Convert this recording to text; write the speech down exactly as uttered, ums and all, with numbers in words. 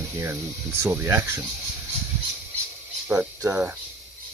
Here and, and saw the action. But uh,